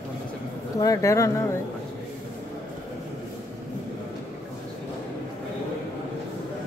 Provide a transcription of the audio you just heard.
थोड़ा डरो ना भाई।